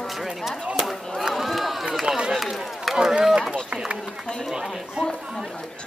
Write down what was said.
Is there anyone else? Pickleball 10 or pickleball 10. Will be played on court number